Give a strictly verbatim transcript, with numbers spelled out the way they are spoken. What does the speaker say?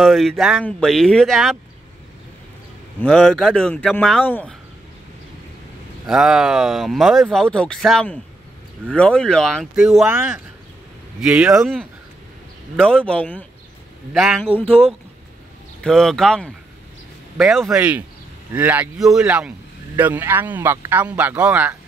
Người đang bị huyết áp, người có đường trong máu, à, mới phẫu thuật xong, rối loạn tiêu hóa, dị ứng, đói bụng, đang uống thuốc, thừa cân, béo phì là vui lòng đừng ăn mật ong bà con ạ. À.